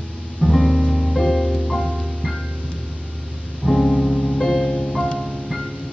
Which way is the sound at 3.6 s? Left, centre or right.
Centre.